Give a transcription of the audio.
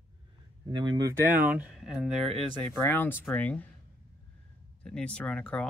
And then we move down and there is a brown spring that needs to run across.